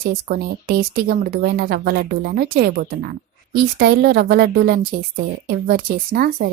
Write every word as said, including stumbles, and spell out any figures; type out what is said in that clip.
చేసుకునే టేస్టీగా మృదువైన రవ్వ లడ్డూలను చేయబోతున్నాను. ఈ స్టైల్లో రవ్వ లడ్డూలను చేస్తే ఎవ్వరు చేసినా సరే.